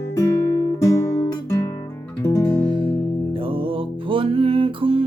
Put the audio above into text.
ดอกผลของ